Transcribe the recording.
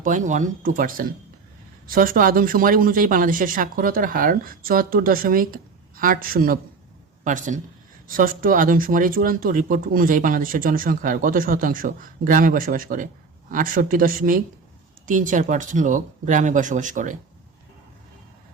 .12%। ষষ্ঠ আদমশুমারি অনুযায়ী বাংলাদেশের সাক্ষরতার হার 74.80%। ষষ্ঠ আদমশুমারি চূড়ান্ত রিপোর্ট অনুযায়ী বাংলাদেশের জনসংখ্যার কত শতাংশ গ্রামে বসবাস করে? 68.34% লোক গ্রামে বসবাস করে।